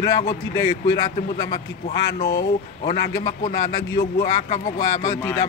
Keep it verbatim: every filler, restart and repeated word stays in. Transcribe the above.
Ĩno ya gũtinda ĩgĩkwĩra atĩ mũthamaki kũhana ũũ, ona angĩ makũnanagia ũguo akabogo aya matinda.